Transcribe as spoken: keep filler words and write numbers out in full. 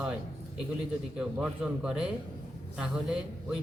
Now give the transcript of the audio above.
হয়, এগুলি যদি কেউ বর্জন করে তাহলে ওই।